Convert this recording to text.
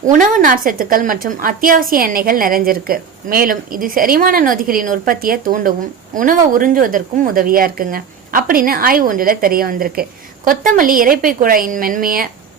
உணவு நார்ச்சத்துக்கள் மற்றும் அத்தியாவசிய எண்ணெய்கள் நிறைஞ்சிருக்கு. மேலும் இது செரிமான நொதிகளின் உற்பத்தியை தூண்டவும் உணவை உறிஞ்சுவதற்கும் உதவியா இருக்குங்க அப்படின்னு ஆய்வு ஒன்றுல தெரிய வந்திருக்கு. கொத்தமல்லி இரைப்பை குழாயின் மென்மையை